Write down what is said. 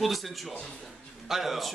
De ceinture. Alors.